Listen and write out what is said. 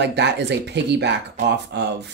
Like that is a piggyback off of